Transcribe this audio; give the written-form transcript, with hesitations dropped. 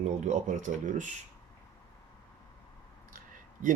Olduğu aparatı alıyoruz. Yine.